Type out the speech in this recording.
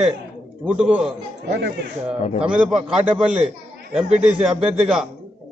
ఊటుకు Katepalli MPTC అభ్యర్థిగా.